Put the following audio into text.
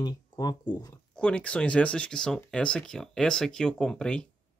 Com a curva. Conexões essas que são essa aqui, ó. Essa aqui eu comprei.